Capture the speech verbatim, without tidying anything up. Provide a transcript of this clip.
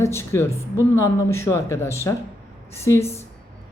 Çıkıyoruz. Bunun anlamı şu arkadaşlar. Siz